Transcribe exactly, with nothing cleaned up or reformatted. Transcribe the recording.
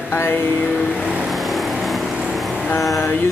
I uh, use.